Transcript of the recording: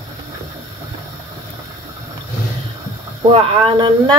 Waa caanana.